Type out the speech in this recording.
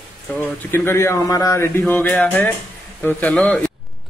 तो chicken curry हमारा ready हो गया है। तो चलो।